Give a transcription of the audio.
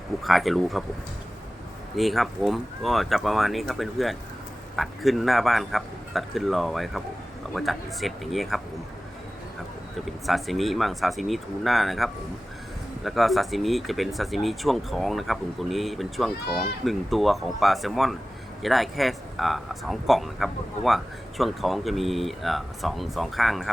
ลูกค้าจะรู้ครับผม นี่ครับผมก็จะประมาณนี้ครับเพื่อนๆ ตัดขึ้นหน้าบ้านครับผมตัดขึ้นรอไว้ครับผมเราก็จัดเป็นเซตอย่างนี้ครับผม ครับผมจะเป็นซาซิมิมั่งซาซิมิทูน่านะครับผม แล้วก็ซาซิมิจะเป็นซาซิมิช่วงท้องนะครับผมตัวนี้เป็นช่วงท้อง 1 ตัวของปลาแซลมอน จะได้แค่ สองกล่องนะครับผมเพราะว่าช่วงท้องจะมีสองข้างนะครับ